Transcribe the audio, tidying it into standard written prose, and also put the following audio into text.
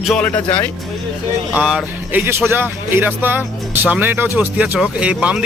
জল এটা যায়। আর এই যে সোজা এই রাস্তা সামনে, এটা হচ্ছে অস্তিয়া চক। এই বাম।